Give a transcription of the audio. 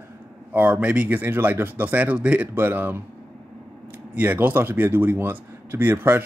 Or maybe he gets injured like Dos Santos did. But yeah, Goltsov should be able to do what he wants. To be a pressure.